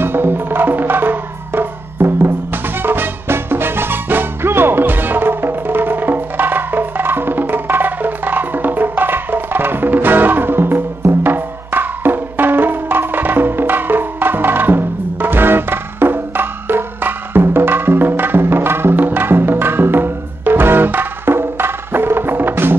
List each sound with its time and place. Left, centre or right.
0.0 s music: right